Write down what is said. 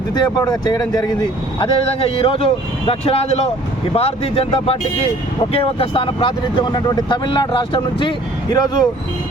ద్వితీయ పౌరుడుగా చేయడం జరిగింది. అదేవిధంగా ఈరోజు దక్షిణాదిలో ఈ భారతీయ జనతా పార్టీకి ఒకే ఒక్క స్థాన ప్రాతినిధ్యం ఉన్నటువంటి తమిళనాడు రాష్ట్రం నుంచి ఈరోజు